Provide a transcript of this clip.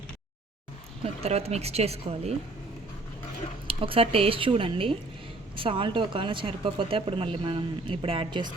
తర్వాత మిక్స్ చేసుకోవాలి. ఒకసారి టేస్ట్ చూడండి. సాల్ట్ ఒకవేళ సరిపోతే అప్పుడు మళ్ళీ మనం ఇప్పుడు యాడ్ చేసుకోవాలి.